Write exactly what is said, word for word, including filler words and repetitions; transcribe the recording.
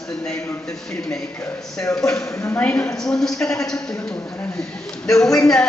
The name of the filmmaker. So 名前の発音の仕方がちょっとよくわからない。 The winner.